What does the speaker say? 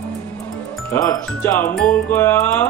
야, 진짜 안 먹을 거야?